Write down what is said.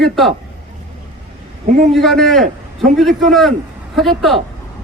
하겠다. 공공기관의 정규직 전환 하겠다.